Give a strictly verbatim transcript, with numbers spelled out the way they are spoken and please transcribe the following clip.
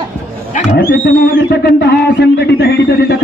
ಅತ್ಯುತ್ತಮವಾಗಿರ್ತಕ್ಕಂತಹ ಸಂಘಟಿತ ಹಿಡಿತದಿಂದ.